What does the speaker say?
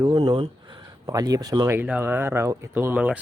Nun, makalipas sa mga ilang araw, itong mga